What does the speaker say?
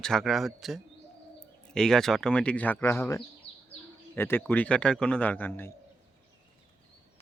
ঝাঁকড়া হচ্ছে। এই গাছ অটোমেটিক ঝাঁকড়া হবে, এতে কুড়ি কাটার কোনো দরকার নেই।